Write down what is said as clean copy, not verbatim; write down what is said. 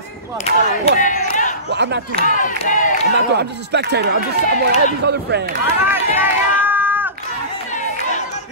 What? Well, I'm not doing nothing. I'm just a spectator. I'm like all these other fans.